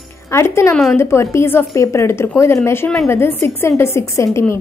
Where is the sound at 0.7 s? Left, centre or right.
Centre.